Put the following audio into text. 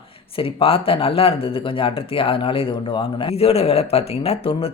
சரி பார்த்தா நல்லா இருந்தது, கொஞ்சம் அடர்த்தியாக, அதனால் இது ஒன்று வாங்கினேன். இதோட விலை பார்த்தீங்கன்னா.